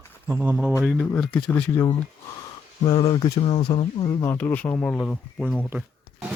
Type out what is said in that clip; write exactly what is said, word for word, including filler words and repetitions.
നമ്മൾ നമ്മുടെ വഴിയിൽ ഇറക്കിച്ചാലേ ശരിയാവുള്ളൂ. വേറെ ഇറക്കിച്ചാൽ അവസാനം അത് നാട്ടിൽ പ്രശ്നമാകാൻ പാടില്ലല്ലോ. പോയി നോക്കട്ടെ.